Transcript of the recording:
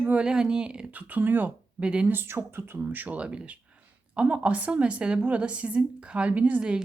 Böyle hani tutunuyor. Bedeniniz çok tutunmuş olabilir. Ama asıl mesele burada sizin kalbinizle ilgili.